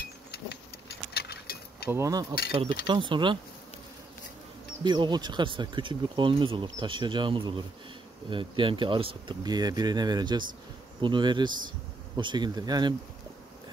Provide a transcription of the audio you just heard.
Kovana aktardıktan sonra bir oğul çıkarsa küçük bir kovanımız olur, taşıyacağımız olur. Diyelim ki arı sattık, birine vereceğiz. Bunu veririz o şekilde. Yani.